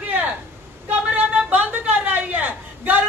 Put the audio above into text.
है, कमरे में बंद कर रही है, घर।